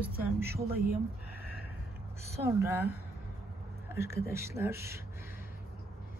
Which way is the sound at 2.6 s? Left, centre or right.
Centre.